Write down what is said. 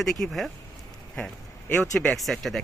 দেখি ভাইয়া। হ্যাঁ, এই হচ্ছে ব্যাক সাইডটা। দেখেন।